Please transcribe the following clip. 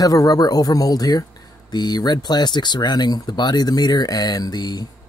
Have a rubber overmold here. The red plastic surrounding the body of the meter and the